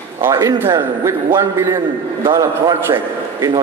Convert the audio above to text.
Or Intel with $1 billion project in Ho.